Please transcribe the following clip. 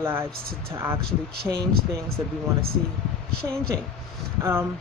Lives to actually change things that we want to see changing.